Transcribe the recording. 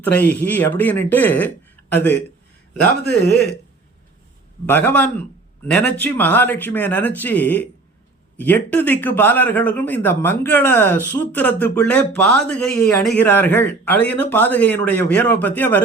த்ரைஹி அப்படின்னுட்டு அது, அதாவது பகவான் நினச்சி மகாலட்சுமியை நினச்சி 8 திக்கு பாலர்களுக்கும் இந்த மங்கள சூத்திரத்துக்குள்ளே பாதுகையை அணிகிறார்கள் அப்படின்னு பாதுகையினுடைய உயர்வை பற்றி அவர்.